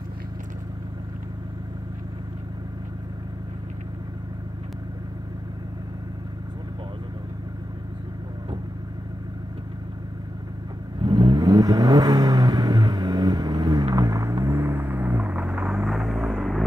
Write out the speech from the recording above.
(no speech)